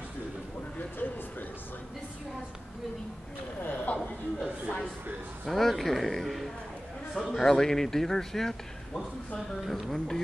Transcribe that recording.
Interested in wondering if you had table space. Like, This year has really yeah, we do have table space. Okay. Hardly any dealers yet. Once we signed There's one dealer.